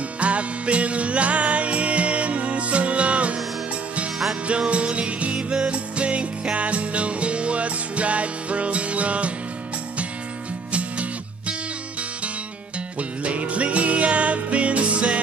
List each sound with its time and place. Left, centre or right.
0.2 s music: right
4.5 s music: right
10.7 s music: right
13.2 s music: right